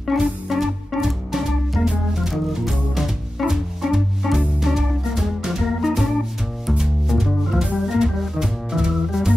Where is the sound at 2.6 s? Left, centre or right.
Centre.